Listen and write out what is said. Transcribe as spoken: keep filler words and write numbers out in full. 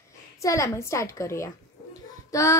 चला मग स्टार्ट करूया. तर.